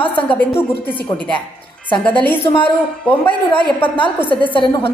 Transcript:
ಸಂಘವೆಂದು ಗುರುತಿಸಿಕೊಂಡಿದೆ. ಸಂಘದಲ್ಲಿ ಸುಮಾರು 974 ಸದಸ್ಯರನ್ನು.